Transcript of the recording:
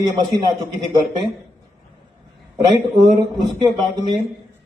ये मशीन आ चुकी थी घर पे, राइट। और उसके बाद में